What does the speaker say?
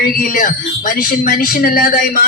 കഴിയുകയില്ല. മനുഷ്യൻ മനുഷ്യനല്ലാതായി.